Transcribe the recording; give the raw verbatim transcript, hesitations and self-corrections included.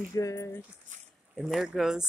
Good. And there goes.